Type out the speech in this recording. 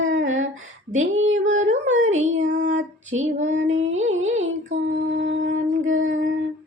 தேவரும் அறியாச் சிவனே காண்க.